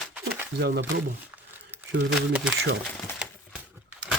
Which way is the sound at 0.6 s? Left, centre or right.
Right.